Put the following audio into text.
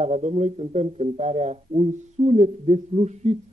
Slava Domnului, cântăm cântarea Un sunet deslușit.